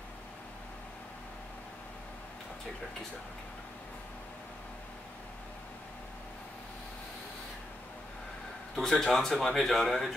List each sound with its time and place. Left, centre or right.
8.7 s speech: centre